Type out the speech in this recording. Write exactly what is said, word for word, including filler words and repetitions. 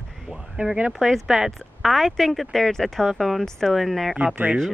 What? And we're gonna place bets. I think that there's a telephone still in there You operational.